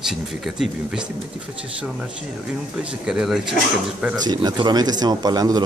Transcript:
Significativi investimenti facessero marcia in un paese che era alla ricerca disperata. Sì, naturalmente stiamo parlando dello